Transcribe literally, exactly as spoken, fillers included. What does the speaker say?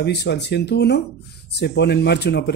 Aviso al ciento uno, se pone en marcha una operación.